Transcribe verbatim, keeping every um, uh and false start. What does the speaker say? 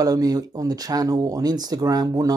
Follow me on the channel on Instagram,